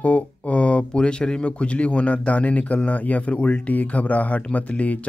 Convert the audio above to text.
को पूरे शरीर में खुजली होना, दाने निकलना या फिर उल्टी, घबराहट, मतली,